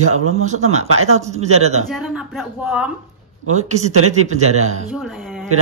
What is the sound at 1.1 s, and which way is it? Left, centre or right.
Speech, right.